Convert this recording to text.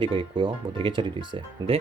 있고요. 뭐 4개짜리도 있어요. 근데